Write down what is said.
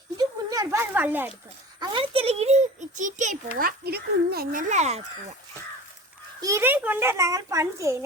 ഇത് കുഞ്ഞടുപ്പ്, അത് വല്ല അടുപ്പ്. അങ്ങനെ ചില ഇത് ചീത്തയായി പോവാ, ഇത് കുഞ്ഞ നല്ല പോവാ. ഇത് കൊണ്ട് ഞങ്ങൾ പണി ചെയ്യുന്നത്.